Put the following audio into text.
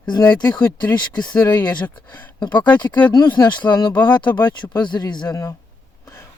Знайти хоч трішки сироєжок. Ну, поки тільки одну знайшла, але багато бачу позрізано.